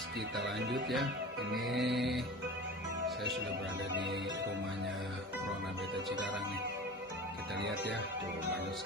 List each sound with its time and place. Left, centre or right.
0.4 s speech: right
1.8 s music: centre